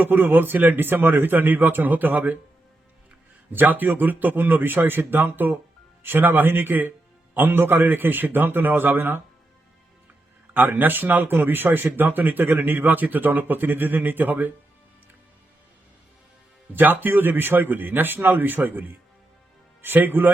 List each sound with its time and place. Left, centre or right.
0.0 s speech: right
3.5 s speech: right
10.5 s speech: right
16.7 s speech: right